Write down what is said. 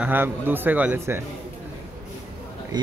हाँ, दूसरे कॉलेज से है।